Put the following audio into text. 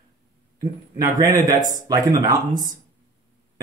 Now, granted, that's like in the mountains.